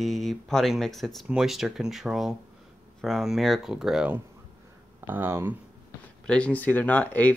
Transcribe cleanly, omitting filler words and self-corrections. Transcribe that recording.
The potting mix, it's Moisture Control from Miracle-Gro. But as you can see, they're not